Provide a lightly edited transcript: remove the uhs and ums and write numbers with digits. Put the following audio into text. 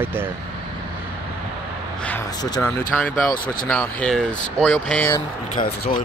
Right there. Switching out a new timing belt, switching out his oil pan because his oil